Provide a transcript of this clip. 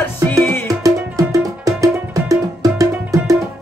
شي.